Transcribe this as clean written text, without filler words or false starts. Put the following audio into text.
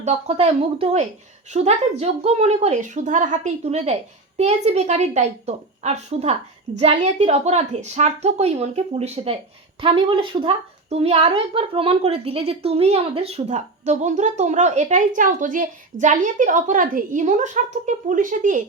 দক্ষতায় মুগ্ধ হয়ে সুধাকে যোগ্য মনে করে সুধার হাতেই তুলে দেয় তেজ বেকারির দায়িত্ব। আর সুধা জালিয়াতির অপরাধে সার্থক ও ইমনকে পুলিশে দেয়। ঠামি বলে, সুধা, তুমি আরও একবার প্রমাণ করে দিলে যে তুমিই আমাদের সুধা। তো বন্ধুরা, তোমরাও এটাই চাও তো যে জালিয়াতির অপরাধে ইমন ও সার্থককে পুলিশে দিয়ে